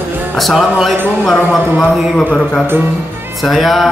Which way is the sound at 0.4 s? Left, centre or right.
Centre.